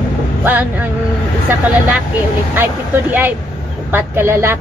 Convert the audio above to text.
Kuan ang isa ka lalaki ulit ay pito di ay upat ka lalaki.